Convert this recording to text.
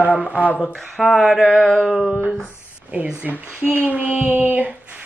Avocados, a zucchini.